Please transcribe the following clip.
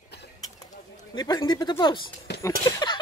Hindi pa tapos.